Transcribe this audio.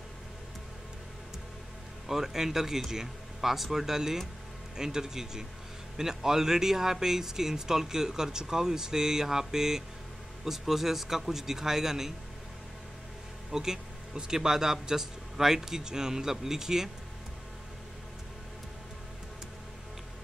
और एंटर कीजिए, पासवर्ड डालिए, एंटर कीजिए। मैंने ऑलरेडी यहाँ पे इसके इंस्टॉल कर चुका हूँ, इसलिए यहाँ पे उस प्रोसेस का कुछ दिखाएगा नहीं। ओके, उसके बाद आप जस्ट राइट की मतलब लिखिए।